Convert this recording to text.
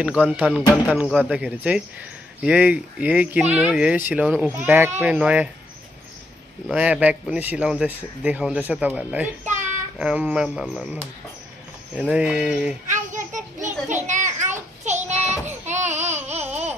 गन्थन गन्थन गर्दाखेरि चाहिँ यही किन्नु, यही सिलाउनु। ब्याग पनि नयाँ नयाँ ब्याग पनि सिलाउँदैछ, देखाउँदैछ तपाईँहरूलाई। आमामामामा, हेर्नु।